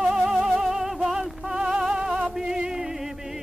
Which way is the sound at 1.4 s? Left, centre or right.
Centre.